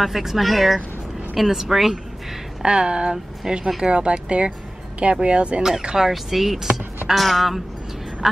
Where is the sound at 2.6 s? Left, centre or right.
Right.